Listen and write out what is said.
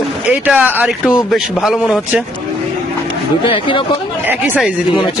এইটা আর একটু বেশ ভালো মনে হচ্ছে। দুটো একই রকম। একই সাইজের মনে হচ্ছে।